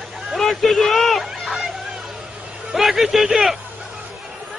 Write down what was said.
Bırak çocuğu! Bırakın çocuğu!